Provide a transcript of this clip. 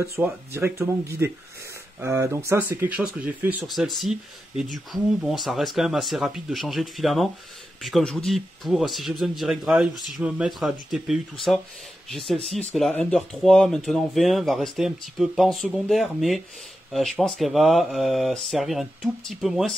Soit directement guidé. Donc ça, c'est quelque chose que j'ai fait sur celle-ci, et du coup, bon, ça reste quand même assez rapide de changer de filament. Puis comme je vous dis, pour si j'ai besoin de direct drive ou si je veux me mettre à du TPU, tout ça, j'ai celle-ci, parce que la Ender 3, maintenant V1, va rester un petit peu, pas en secondaire, mais je pense qu'elle va servir un tout petit peu moins.